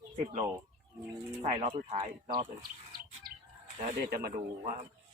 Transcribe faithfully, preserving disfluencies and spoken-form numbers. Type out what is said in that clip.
สิบโล ใส่รอบสุดท้ายอีกรอบหนึ่ง แล้วเดี๋ยวจะมาดูว่า